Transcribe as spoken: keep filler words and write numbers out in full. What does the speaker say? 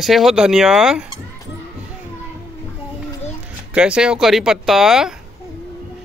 कैसे हो धनिया? कैसे हो करी पत्ता?